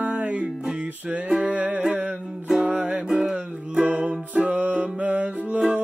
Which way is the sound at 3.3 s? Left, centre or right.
Right.